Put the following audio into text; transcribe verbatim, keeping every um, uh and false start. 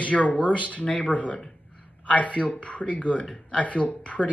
Your worst neighborhood, I feel pretty good. I feel pretty.